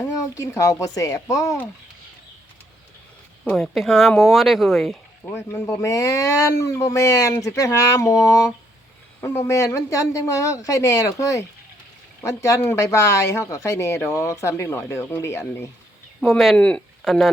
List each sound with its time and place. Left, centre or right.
0.2 s speech: left
3.5 s speech: centre
5.3 s speech: left
16.6 s speech: centre
17.0 s speech: centre